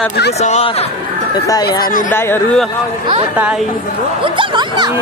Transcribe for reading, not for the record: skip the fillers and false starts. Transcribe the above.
विजय sir, यता यहाँ नि दाईहरू, यता।